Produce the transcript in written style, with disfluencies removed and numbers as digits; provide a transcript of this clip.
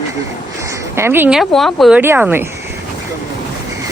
എനിക്ക് ഇങ്ങനെ പോവാൻ പേടിയാന്ന്.